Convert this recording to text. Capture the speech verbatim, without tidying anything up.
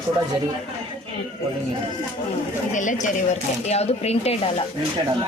ಕೂಡ ಜರಿ ಫೋಲ್ಡಿಂಗ್ ಇದೆ. ಇದೆಲ್ಲ ಜರಿ ವರ್ಕ್, ಯಾವುದು ಪ್ರಿಂಟೆಡ್ ಅಲ್ಲ. ಪ್ರಿಂಟೆಡ್ ಅಲ್ಲ.